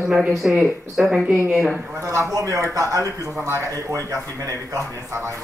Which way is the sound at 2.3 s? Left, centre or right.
Right.